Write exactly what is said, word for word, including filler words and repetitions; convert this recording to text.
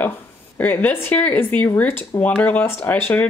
Okay, this here is the Root Wanderlust eyeshadow.